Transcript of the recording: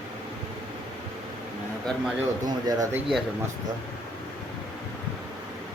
અને ઘરમાં જો ધૂળ જરા થઈ ગયા છે મસ્ત.